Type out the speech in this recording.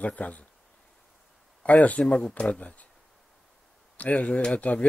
Заказы. А я ж не могу продать. Я же это.